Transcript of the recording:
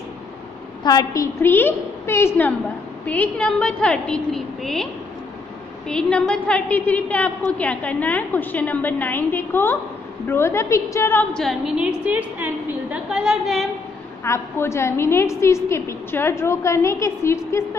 33 page number 33 पे, page number 33 पे आपको क्या करना है? क्वेश्चन नंबर 9 देखो, draw the picture of germinate seeds and fill the colour them. आपको जर्मिनेट सीड्स के पिक्चर ड्रॉ करने के सीड्स किस